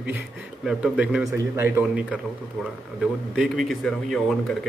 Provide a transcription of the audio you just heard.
Laptop देखने में सही है, लाइट ऑन नहीं कर रहा हूँ तो थोड़ा देखो, देख भी किससे रहा हूँ, ये ऑन करके।